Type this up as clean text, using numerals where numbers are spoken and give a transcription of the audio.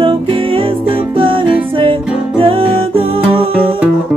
O que resta para o segador.